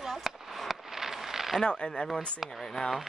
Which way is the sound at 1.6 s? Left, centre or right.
Left.